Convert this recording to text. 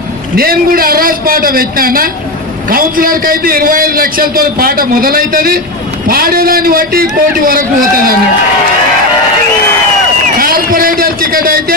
నేను కూడా అరాజ్ పాట పెట్టినా, కౌన్సిలర్కి అయితే 25 లక్షలతో పాట మొదలవుతుంది, పాడేదాన్ని బట్టి కోటి వరకు పోతుంది అన్నాడు. కార్పొరేటర్ టికెట్ అయితే